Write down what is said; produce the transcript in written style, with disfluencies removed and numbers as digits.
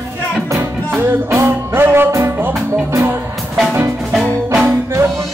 Said I'll never give up the fight. No, we never.